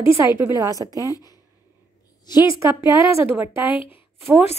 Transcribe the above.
आधी साइड पे भी लगा सकते हैं। ये इसका प्यारा सा दुपट्टा है। 4।